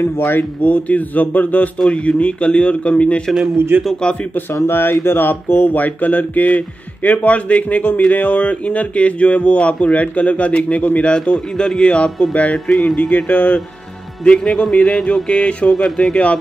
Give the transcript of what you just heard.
White बहुत ही ज़बरदस्त और unique colour combination है, मुझे तो काफ़ी पसंद आया। इधर आपको वाइट कलर के एयरपॉड्स देखने को मिले हैं और इनर केस जो है वो आपको रेड कलर का देखने को मिला है। तो इधर ये आपको बैटरी इंडिकेटर देखने को मिले हैं जो कि शो करते हैं कि आप।